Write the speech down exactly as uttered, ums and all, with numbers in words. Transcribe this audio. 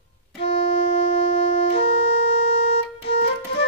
(no speech)